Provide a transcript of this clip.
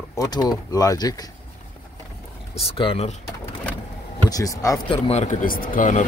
Autologic scanner, which is aftermarket scanner.